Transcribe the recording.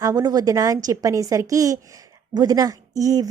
అవును వదిన అని చెప్పనేసరికి, వదిన ఈ